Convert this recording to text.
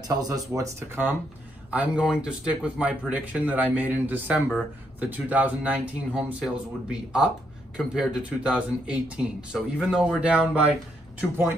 Tells us what's to come. I'm going to stick with my prediction that I made in December that 2019 home sales would be up compared to 2018. So even though we're down by 2.